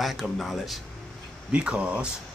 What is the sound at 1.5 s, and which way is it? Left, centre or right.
Speech, centre.